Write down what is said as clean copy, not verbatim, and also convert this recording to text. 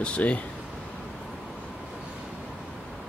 See.